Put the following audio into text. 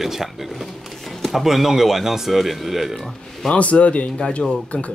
抢这个，他不能弄个晚上12点之类的吗？晚上12点应该就更可。